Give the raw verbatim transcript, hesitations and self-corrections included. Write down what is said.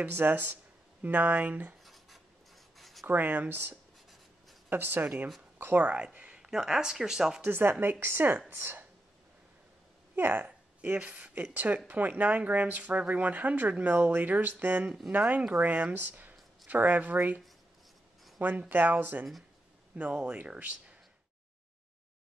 Gives us nine grams of sodium chloride. Now ask yourself, does that make sense? Yeah, if it took zero point nine grams for every one hundred milliliters, then nine grams for every one thousand milliliters.